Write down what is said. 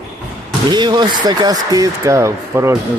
І ось така скидка в порожній.